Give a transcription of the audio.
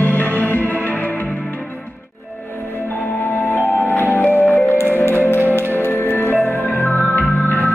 (no speech)